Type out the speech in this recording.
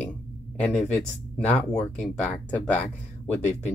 And if it's not working back to back, what they've been